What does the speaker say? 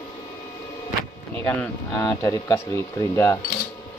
Ini kan dari bekas gerinda.